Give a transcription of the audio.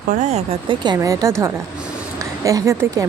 করা, এক হাতে ক্যামেরাটা ধরা, এক হাতে।